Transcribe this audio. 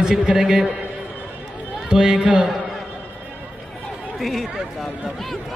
निश्चित करेंगे तो एक।